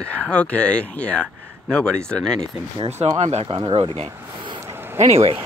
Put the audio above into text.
Okay, yeah, nobody's done anything here, so I'm back on the road again. Anyway,